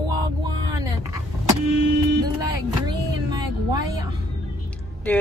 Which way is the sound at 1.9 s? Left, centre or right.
Right.